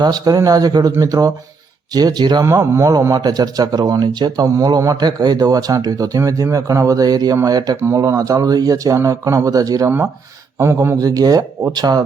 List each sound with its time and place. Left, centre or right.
0.0 s speech: right
2.7 s speech: right
3.2 s speech: right
4.4 s speech: right
4.9 s speech: right
10.6 s speech: right
10.9 s speech: right